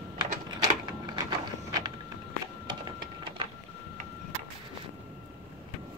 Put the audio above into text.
(no speech)